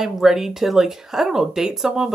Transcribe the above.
I'm ready to, like, I don't know, date someone.